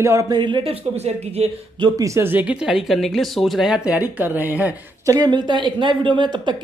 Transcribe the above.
और अपने रिलेटिव्स को भी शेयर कीजिए जो PCSJ की तैयारी करने के लिए सोच रहे हैं या तैयारी कर रहे हैं। चलिए मिलते हैं एक नए वीडियो में, तब तक।